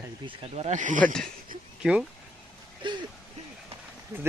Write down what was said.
बीच का द्वारा। बट क्यों? तो।